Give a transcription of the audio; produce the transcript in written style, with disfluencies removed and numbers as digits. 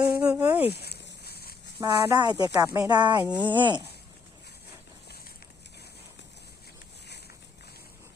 ย มาได้แต่กลับไม่ได้นี่